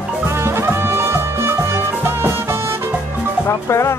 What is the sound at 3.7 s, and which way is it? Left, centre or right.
Music, left.